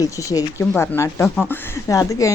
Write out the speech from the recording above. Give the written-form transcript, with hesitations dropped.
വിളിച്ചു ശരിക്കും പറഞ്ഞാട്ടോ. അത്.